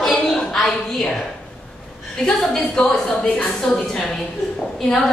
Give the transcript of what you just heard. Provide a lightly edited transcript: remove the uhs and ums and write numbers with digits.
Any idea. Because of this goal is so big, I'm so determined. You know,